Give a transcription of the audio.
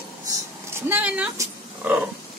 என்ன வேணும்?